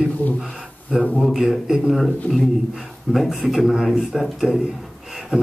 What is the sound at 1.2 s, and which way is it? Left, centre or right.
A man's voice, centre.